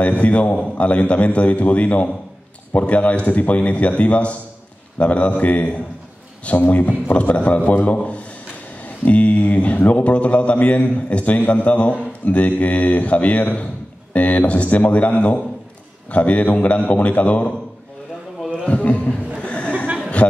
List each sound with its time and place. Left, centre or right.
0.0 s a man's voice: left
19.4 s a sound: left
20.2 s speech: left